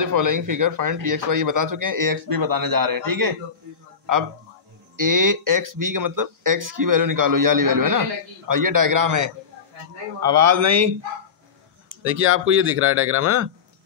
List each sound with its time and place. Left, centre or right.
0.0 s speech: right
4.0 s a sound: right
4.9 s speech: right
11.9 s speech: right